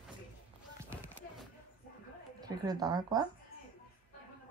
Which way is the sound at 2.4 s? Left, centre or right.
Centre.